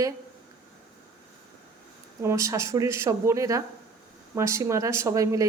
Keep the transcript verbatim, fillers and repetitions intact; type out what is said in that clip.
আমার শাশুড়ির সব বোনেরা, মাসিমারা সবাই মিলে।